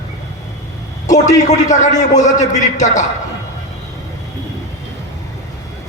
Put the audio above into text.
কোটি কোটি টাকা নিয়ে বসে আছে, বিড়ির টাকা।